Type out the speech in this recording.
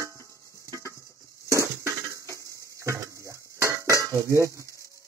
इसको ढक दिया। तो अब ये।